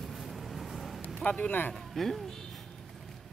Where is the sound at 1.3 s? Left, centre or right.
Left.